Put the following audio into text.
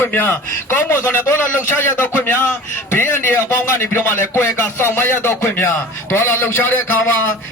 င့်များကောင်းမွန်စွာနဲ့သွားလာလှုပ်ရှားရသောခွင့်များဘေးအန္တရာယ်အပေါင်းကနေပြီးတော့မှလည်းကွယ်ကာဆောင်မရသောခွင့်များသွားလာလှုပ်ရှားတဲ့အခါမှာ။